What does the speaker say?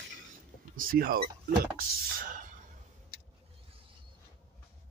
Let's see how it looks.